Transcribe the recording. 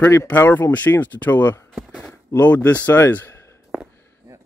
Pretty powerful machines to tow a load this size. Yeah.